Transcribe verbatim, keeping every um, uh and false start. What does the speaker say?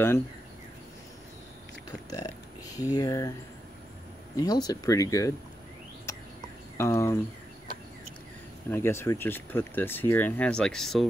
Done. Let's put that here. And he holds it pretty good. Um, and I guess we just put this here, and it has like silver.